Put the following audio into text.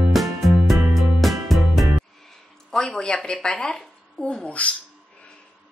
Hoy voy a preparar hummus.